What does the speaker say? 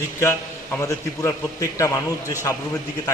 শিক্ষা আমাদের ত্রিপুরার প্রত্যেকটা মানুষ যে সাবরুমের দিকে।